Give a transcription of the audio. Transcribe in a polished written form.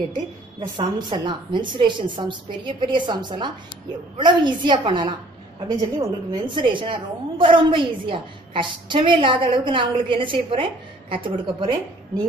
இந்த சம்ஸ் எல்லாம், mensuration sums, பெரிய பெரிய சம்ஸ் எல்லாம் எவ்வளவு ஈஸியாக பண்ணலாம் அப்படின்னு சொல்லி உங்களுக்கு மென்சுரேஷனை ரொம்ப ரொம்ப ஈஸியாக கஷ்டமே இல்லாத அளவுக்கு நான் உங்களுக்கு என்ன செய்ய போகிறேன், கற்றுக் கொடுக்க போகிறேன்.